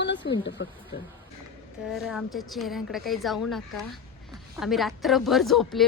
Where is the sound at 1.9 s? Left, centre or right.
Centre.